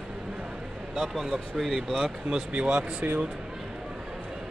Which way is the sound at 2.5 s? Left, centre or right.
Right.